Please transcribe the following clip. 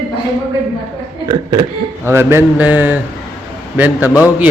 ભાઈ મગજમાં. હવે બેન ને બેન તો બહુ.